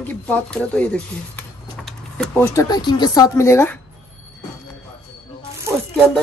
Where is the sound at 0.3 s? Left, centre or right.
Centre.